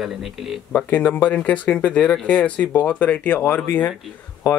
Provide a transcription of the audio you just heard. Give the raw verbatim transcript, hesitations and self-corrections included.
लेने के लिए। बाकी नंबर इनके स्क्रीन पे दे रखे हैं, ऐसी बहुत वैरायटी और भी हैं। और।